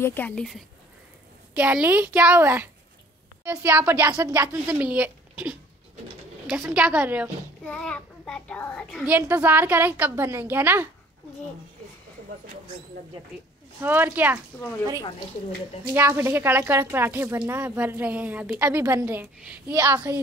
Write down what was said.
ये कैली से, कैली क्या हुआ है? यहाँ पर जैसन, जैसन से मिलिए। जैसन क्या कर रहे हो? मैं यहाँ पर बैठा हुआ था। ये इंतजार करें कब बनेंगे, है ना? जी। सुबह सुबह भूख लग जाती है। और क्या? सुबह मुझे खाने शुरू हो जाता है। यहाँ पर देखिए कड़क कड़क पराठे बन रहे हैं, अभी अभी बन रहे हैं। ये आखिरी।